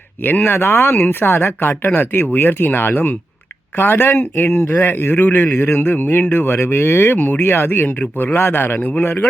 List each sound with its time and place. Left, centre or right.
0.3 s a man's voice: left